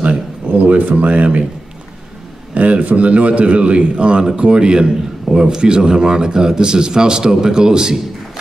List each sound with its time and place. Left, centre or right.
0.5 s speech: right
2.5 s a man's voice: right